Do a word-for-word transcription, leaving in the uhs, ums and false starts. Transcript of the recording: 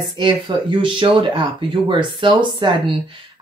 If you showed up, you were so sudden.